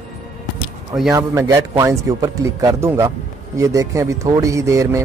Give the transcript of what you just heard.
और यहाँ पे मैं गेट कॉइन्स के ऊपर क्लिक कर दूंगा। ये देखें अभी थोड़ी ही देर में।